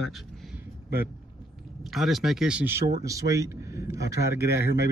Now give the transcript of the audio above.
But I'll just make this short and sweet. I'll try to get out here maybe.